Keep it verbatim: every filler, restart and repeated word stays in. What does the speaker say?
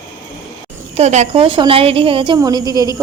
তো দেখো সোনা রেডি হয়ে গেছে, মণিদি রেডি।